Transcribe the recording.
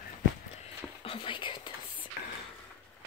Oh my goodness.